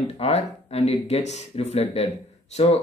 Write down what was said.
R and it gets reflected. So